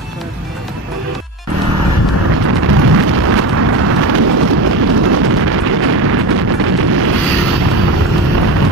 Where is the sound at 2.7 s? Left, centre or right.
Right.